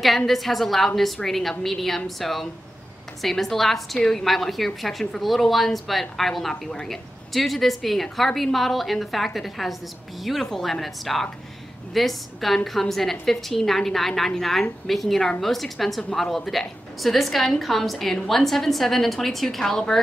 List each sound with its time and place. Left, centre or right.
0.3 s a woman's voice: centre